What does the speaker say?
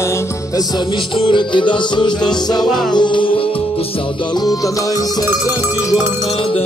Essa mistura que dá sustância ao amor, o sal da luta na incessante jornada.